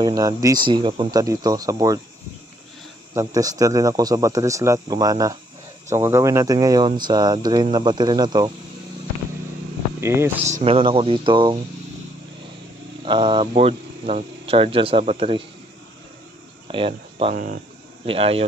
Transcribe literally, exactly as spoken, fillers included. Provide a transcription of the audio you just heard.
Na D C papunta dito sa board. Nagtester din ako sa battery slot, gumana. So ang gagawin natin ngayon sa drain na battery na to is meron ako ditong uh, board ng charger sa battery. Ayan, pang Li-ion.